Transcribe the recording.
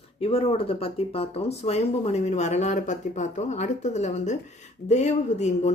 இவரோடதை பற்றி பார்த்தோம். ஸ்வயம்பு மனுவின் வரலாறு பற்றி பார்த்தோம். அடுத்ததில் வந்து தேவஹூதியின் குண.